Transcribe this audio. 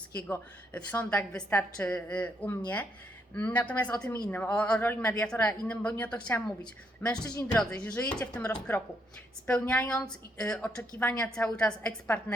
Wszystkiego w sądach, wystarczy u mnie. Natomiast o tym innym, o roli mediatora innym, bo nie o to chciałam mówić. Mężczyźni drodzy, jeśli żyjecie w tym rozkroku, spełniając oczekiwania cały czas ekspartnera,